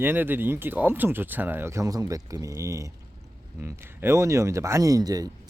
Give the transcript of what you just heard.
얘네들이 인기가 엄청 좋잖아요. 경성백금이. 에오니엄 이제 많이 이제.